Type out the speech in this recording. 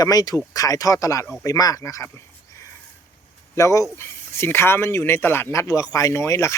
ไม่ถูกขายทอดตลาดออกไปมากนะครับ แล้วก็สินค้ามันอยู่ในตลาดนัดวัวควายน้อยราคา